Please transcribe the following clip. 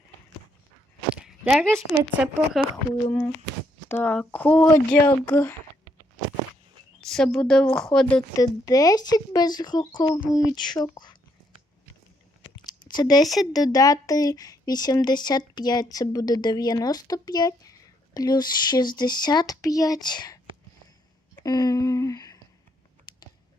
Зараз ми це порахуємо. Так, одяг. Це буде виходити 10 без рукавичок. Це 10 додати 85, це буде 95, плюс 65.